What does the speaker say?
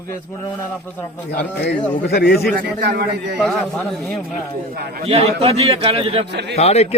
ఒకసారి వేసి తాడెక్కి.